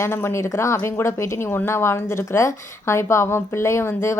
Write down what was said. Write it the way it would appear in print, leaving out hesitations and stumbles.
கல்யாணம் பண்ணியிருக்கிறான். அவன் கூட போயிட்டு நீ ஒன்றா வாழ்ந்துருக்கிற. இப்போ அவன் பிள்ளைய வந்து.